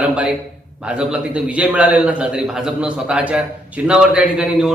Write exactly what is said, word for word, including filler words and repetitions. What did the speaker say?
पारंपरिक भाजपला तिथं विजय मिळालेला नसला तरी भाजपनं स्वतःच्या चिन्हावर त्या ठिकाणी निवडणूक.